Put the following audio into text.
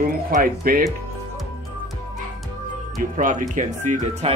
Room quite big. You probably can see the